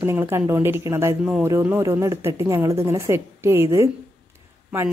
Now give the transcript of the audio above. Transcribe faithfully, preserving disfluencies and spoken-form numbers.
നിങ്ങൾ കണ്ടുകൊണ്ടിരിക്കുന്നത്. അതായത് ഓരോന്ന് ഓരോന്ന് എടുത്തിട്ട് ഞങ്ങളിതിങ്ങനെ സെറ്റ് ചെയ്ത് മണ്ണ്.